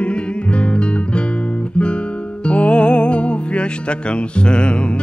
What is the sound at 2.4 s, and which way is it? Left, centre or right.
Speech, left.